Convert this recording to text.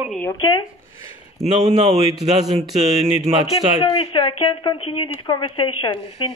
Me, okay? No, it doesn't need much time. Okay, I'm sorry, sir. I can't continue this conversation. It's been